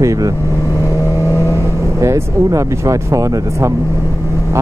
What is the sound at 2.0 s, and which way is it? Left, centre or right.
Speech, right.